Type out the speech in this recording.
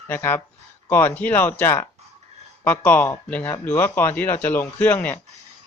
นะครับ ก่อนที่เราจะ ประกอบนะครับ หรือว่าก่อนที่เราจะลงเครื่องเนี่ย